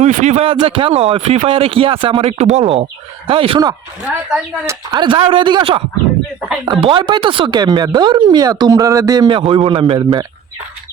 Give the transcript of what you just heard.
তুমি free fire যে খেলো, ফ্রি ফায়ারে কি আছে আমার একটু বলো। এই শোনো, আরে যাও রে, এদিকে আসো। ভয় পাইতেছো কে মিয়া? ধর মিয়া, তোমরা রে দিয়ে মিয়া হইব না মিয়া। মিয়া।